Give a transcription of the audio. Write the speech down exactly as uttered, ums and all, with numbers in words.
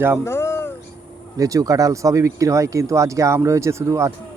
জাম, লিচু, কাঁঠাল সবই বিক্রি হয়, কিন্তু আজকে আম রয়েছে শুধু। আর।